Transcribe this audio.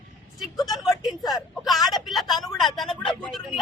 స్టిక్కుతో కొట్టింది సార్. ఒక ఆడపిల్ల, తను కూడా కూతురు.